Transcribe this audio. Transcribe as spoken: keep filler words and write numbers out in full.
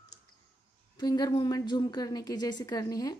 Finger movement zoom करने के जैसे करनी है।